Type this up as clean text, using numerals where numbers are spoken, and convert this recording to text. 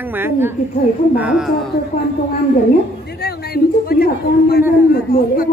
Cần kịp thời thông báo cho cơ quan công an gần nhất. Kính chúc quý bà con nhân dân một mùa lễ hội.